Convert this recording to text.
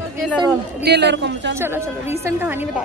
Taylor को चलो चलो, रीसेंट कहानी बता।